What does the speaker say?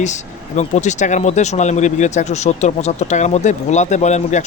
এবং 25 টাকার মধ্যে। সোনালী মুরগি বিক্রি হচ্ছে 170-75 টাকার মধ্যে। ভোলাতে ব্রয়লার মুরগি।